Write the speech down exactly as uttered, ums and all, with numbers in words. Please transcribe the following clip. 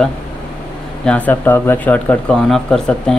जहाँ से आप talk back shortcut को ऑन ऑफ कर सकते हैं।